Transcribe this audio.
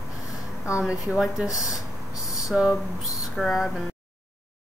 If you like this, subscribe and.